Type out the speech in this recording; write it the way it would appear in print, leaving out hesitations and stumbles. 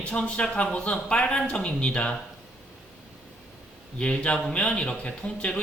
처음 시작한 곳은 빨간 점입니다. 얘를 잡으면 이렇게 통째로.